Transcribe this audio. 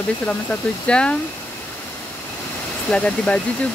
Lebih selama 1 jam. Setelah ganti baju juga.